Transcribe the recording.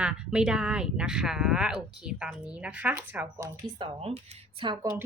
ไม่ได้นะคะ โอเคตามนี้นะคะ ชาวกองที่ 2 ชาวกองที่